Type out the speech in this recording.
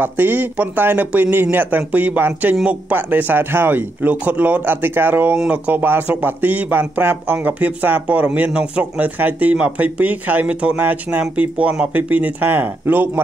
បាទី ប៉ុន្តែនៅពេលនេះអ្នកទាំងពីរបានចេញមុខបដិសេធហើយ។ លោកខុតឡូត អធិការរងនគរបាលស្រុកបាទី បានប្រាប់អង្គភាពសារព័ត៌មានក្នុងស្រុកនៅថ្ងៃទី22 ខែមិថុនា ឆ្នាំ2022នេះថា លោកមិន